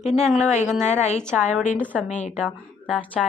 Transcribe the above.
പിന്നെ ഞങ്ങൾ വൈകുന്നേരമായി ചായ കുടീന്റെ സമയമായി കേട്ടോ. ചായ.